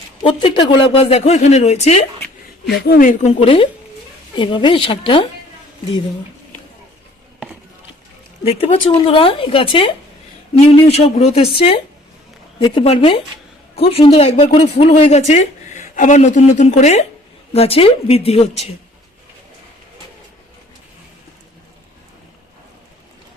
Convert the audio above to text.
প্রত্যেকটা গোলাপ গাছ দেখো এখানে রয়েছে। দেখো আমি এরকম করে এভাবে সারটা দিয়ে দেবো। দেখতে পাচ্ছ বন্ধুরা, এই গাছে নিউ নিউ সব গ্রোথ এসছে, দেখতে পারবে। খুব সুন্দর একবার করে ফুল হয়ে গেছে, আবার নতুন নতুন করে গাছে বৃদ্ধি হচ্ছে।